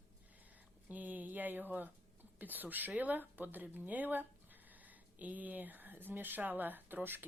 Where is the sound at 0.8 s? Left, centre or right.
Right.